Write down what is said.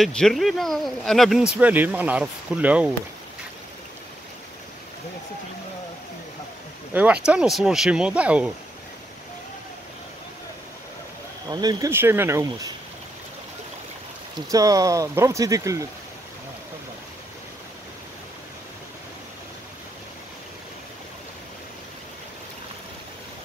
تجري ما أنا بالنسبة لي ما نعرف كلها ايوا حتى نوصلوا لشي موضع ما يمكنش ما نعوموش. انت ضربتي ديك.